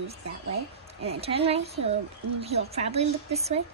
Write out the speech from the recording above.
That way. And then turn right, he'll probably look this way.